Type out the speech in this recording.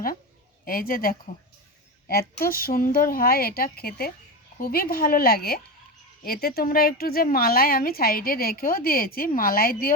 এই যে দেখো, এত সুন্দর হয় এটা খেতে, খুবই ভালো লাগে। এতে তোমরা একটু যে মালাই আমি সাইডে রেখেও দিয়েছি, মালাই দিয়েও।